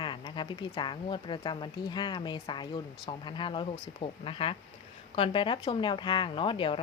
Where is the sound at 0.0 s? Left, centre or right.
Centre.